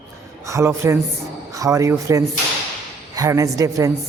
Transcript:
Hello friends, how are you friends? Have nice day friends.